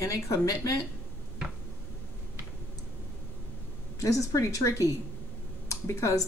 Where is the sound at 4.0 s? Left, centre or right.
Left.